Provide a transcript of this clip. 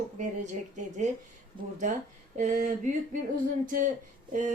Verecek dedi burada. Büyük bir üzüntü.